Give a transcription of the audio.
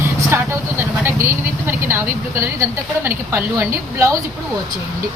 Start అవుతుంది అనమాట. Green with మనకి navy blue colour. ఇదంతా కూడా మనకి పళ్ళు అండి. బ్లౌజ్ ఇప్పుడు వచ్చేయండి.